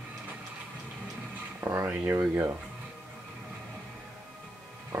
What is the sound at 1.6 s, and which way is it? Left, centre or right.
Speech, right.